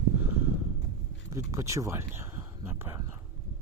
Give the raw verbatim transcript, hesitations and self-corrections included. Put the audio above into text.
Відпочивальня, напевно.